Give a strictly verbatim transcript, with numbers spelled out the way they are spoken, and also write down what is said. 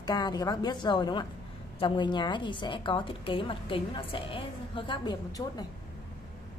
K thì các bác biết rồi đúng không ạ? Dòng người nhái thì sẽ có thiết kế mặt kính nó sẽ hơi khác biệt một chút này.